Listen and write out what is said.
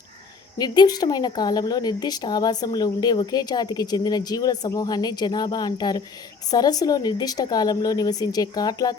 నిర్దిష్టమైన కాలంలో నిర్దిష్ట ఆవాసంలో ఉండే ఒకే జాతికి చెందిన జీవుల సమూహాన్నే జనాభా అంటారు. సరస్సులో నిర్దిష్ట కాలంలో నివసించే కాట్లా.